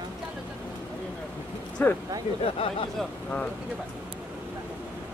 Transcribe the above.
Thank you sir. हाँ।